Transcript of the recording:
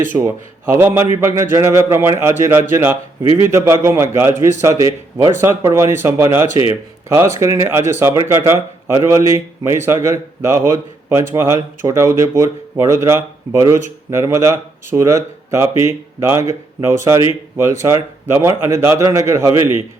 હવામાન વિભાગના જણાવ્યા પ્રમાણે આજે રાજ્યના વિવિધ ભાગોમાં ગાજવીજ સાથે વરસાદ પડવાની સંભાવના છે. ખાસ કરીને આજે સાબરકાંઠા, અરવલ્લી, મહીસાગર, દાહોદ, પંચમહાલ, છોટાઉદેપુર, વડોદરા, ભરૂચ, નર્મદા, સુરત, તાપી, ડાંગ, નવસારી, વલસાડ, દમણ અને દાદરાનગર હવેલી.